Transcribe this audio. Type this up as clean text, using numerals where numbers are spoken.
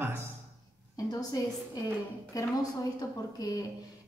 Paz. Entonces, qué hermoso esto porque